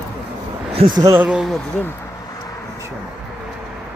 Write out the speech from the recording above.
Zarar olmadı değil mi? Bir şey olmadı.